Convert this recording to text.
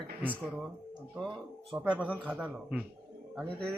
Piece करून तो सोप्यार पासून खातालो. आनी ते.